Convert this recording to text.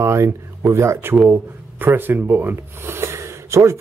Line with the actual pressing button. So